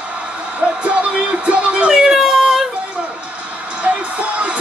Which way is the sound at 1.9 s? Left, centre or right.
Centre.